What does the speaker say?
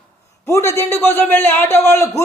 పూట తిండి కోసం వెళ్ళే ఆటో వాళ్ళు.